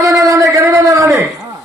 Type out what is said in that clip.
రాని గనుడన రాని.